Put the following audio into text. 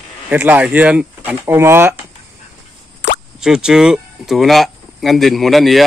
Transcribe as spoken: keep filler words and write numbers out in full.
Hetlaiah hian an awm a, chu chu tuna an dinhmun a ni a.